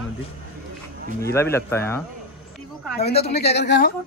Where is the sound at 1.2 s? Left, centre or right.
Centre.